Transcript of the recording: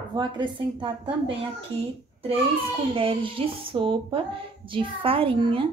Vou acrescentar também aqui 3 colheres de sopa de farinha.